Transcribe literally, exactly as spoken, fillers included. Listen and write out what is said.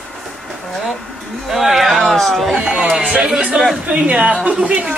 Oh, oh yeah. Straight for the Queen, yeah.